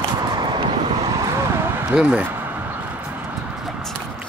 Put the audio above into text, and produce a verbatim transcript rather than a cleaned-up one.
Look at me.